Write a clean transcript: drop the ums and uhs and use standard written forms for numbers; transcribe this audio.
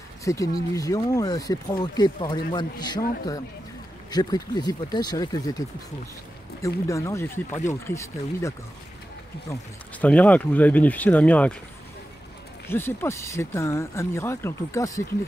C'est une illusion, c'est provoqué par les moines qui chantent. J'ai pris toutes les hypothèses, je savais qu'elles étaient toutes fausses. Et au bout d'un an, j'ai fini par dire au Christ, oui d'accord, tu peux entrer. C'est un miracle, vous avez bénéficié d'un miracle. Je ne sais pas si c'est un miracle, en tout cas c'est une